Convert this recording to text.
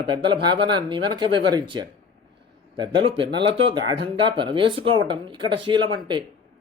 పెద్దల భావనాన్ని వెనక వివరించారు. పెద్దలు పిన్నలతో గాఢంగా పెనవేసుకోవటం ఇక్కడ శీలమంటే.